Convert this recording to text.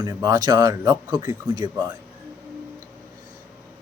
বাঁচার লক্ষ্যকে খুঁজে পায়।